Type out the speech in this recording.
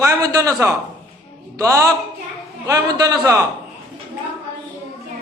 কয় মূর্ধন্য স? দ কয় মূর্ধন্য স?